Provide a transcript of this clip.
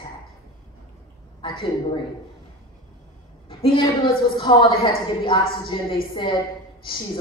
I couldn't breathe. The ambulance was called. They had to give me oxygen. They said, she's